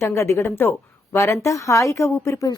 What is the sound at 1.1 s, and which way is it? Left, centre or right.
Speech, left.